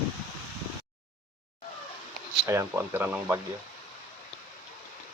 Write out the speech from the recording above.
Ayan po ang tira ng bagyo.